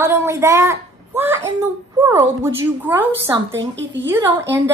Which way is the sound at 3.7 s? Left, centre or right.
Right.